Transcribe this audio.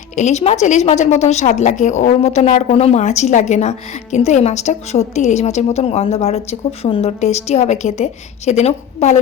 ইলিশ মাছ ইলিশ মাছের মতন স্বাদ লাগে, ওর মতন আর কোনো মাছই লাগে না। কিন্তু এই মাছটা সত্যি ইলিশ মাছের মতন গন্ধ বার হচ্ছে, খুব সুন্দর টেস্টি হবে খেতে। সেদিনও খুব ভালো।